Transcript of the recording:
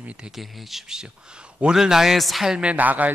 되게 해 주십시오. 오늘 나의 삶에 나갈